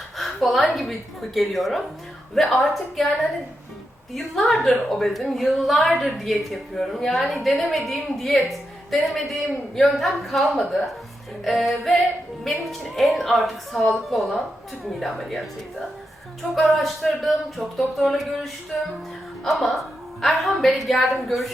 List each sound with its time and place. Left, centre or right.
0.2 s a woman's voice: centre
16.6 s a woman's voice: centre